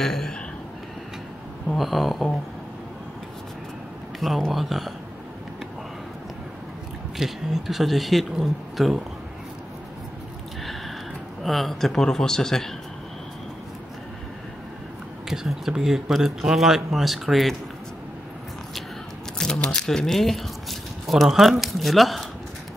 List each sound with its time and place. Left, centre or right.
0.0 s speech: centre
1.8 s speech: centre
4.2 s speech: centre
7.2 s speech: centre
11.4 s speech: centre
15.2 s speech: centre
19.3 s speech: centre